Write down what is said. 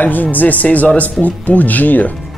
De 16 horas por dia.